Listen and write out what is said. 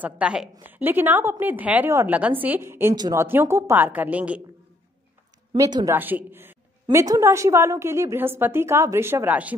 सकता है, लेकिन आप अपने धैर्य और लगन से इन चुनौतियों को पार कर लेंगे। मिथुन राशि। मिथुन राशि वालों के लिए बृहस्पति का वृषभ राशि।